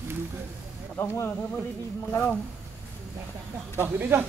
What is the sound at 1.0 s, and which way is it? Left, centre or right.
Speech, left.